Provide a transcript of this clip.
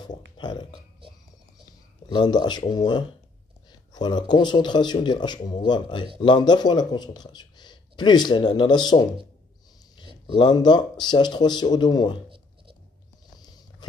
Fois بحال هكا lambda HO moins fois la concentration ديال HO moins, voilà, lambda fois la concentration plus لأن عندنا la somme lambda CH3CO2 moins.